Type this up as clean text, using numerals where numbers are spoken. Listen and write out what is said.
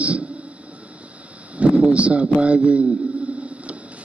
For surviving.